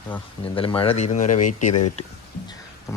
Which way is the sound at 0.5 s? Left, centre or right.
Centre.